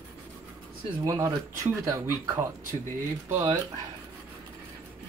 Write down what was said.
This is one out of two that we caught today, but